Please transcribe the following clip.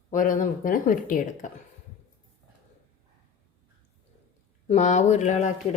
ഓരോന്ന് നമുക്കിങ്ങനെ ഉരുട്ടിയെടുക്കാം. മാവ് ഉരുളകളാക്കി.